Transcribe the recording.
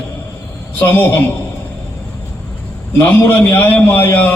സമൂഹം നമ്മുടെ ന്യായമായ